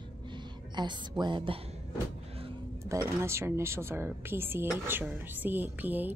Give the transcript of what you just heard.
S. Webb. But unless your initials are PCH or CPH.